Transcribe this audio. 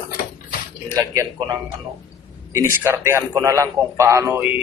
Nilagyan ko ng ano, diniskartehan ko na lang kung paano.